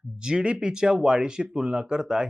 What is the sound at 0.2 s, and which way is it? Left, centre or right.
Speech, right.